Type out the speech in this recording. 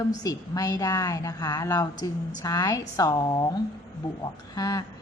ม 10 ไม่ได้นะคะ เราจึงใช้ 2 บวก 5